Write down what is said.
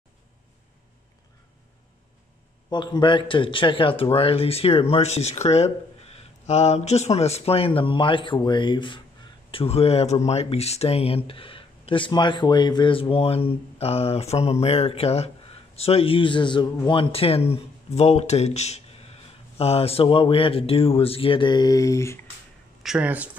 Welcome back to Check Out the Rileys here at Mercy's Crib. Just want to explain the microwave to whoever might be staying. This microwave is one from America, so it uses a 110 voltage. So what we had to do was get a transformer.